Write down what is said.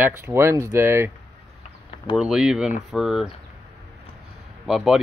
Next Wednesday, we're leaving for my buddy.